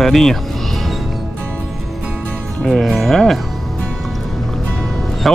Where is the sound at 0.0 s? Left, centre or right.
Centre.